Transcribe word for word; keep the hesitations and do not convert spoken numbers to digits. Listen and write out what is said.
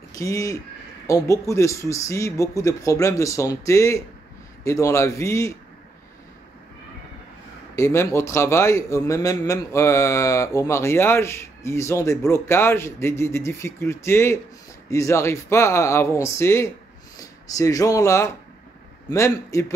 Qui ont beaucoup de soucis, beaucoup de problèmes de santé et dans la vie et même au travail, même, même, même euh, au mariage, ils ont des blocages, des, des, des difficultés, ils n'arrivent pas à avancer. Ces gens-là, même ils peuvent